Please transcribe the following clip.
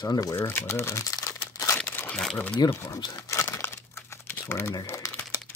Underwear, whatever. Not really uniforms. Just wearing their